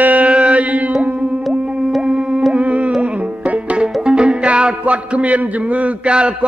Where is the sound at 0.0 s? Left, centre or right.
Right.